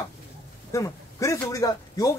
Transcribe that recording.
그러면 그래서 우리가 요.